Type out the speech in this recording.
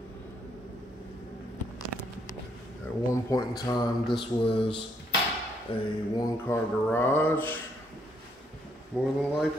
At one point in time, this was a one-car garage, more than likely.